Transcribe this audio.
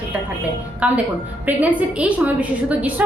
ঠিকঠাক থাকবে। কারণ দেখুন, প্রেগনেন্সির এই সময় বিশেষত গ্রীষ্ম।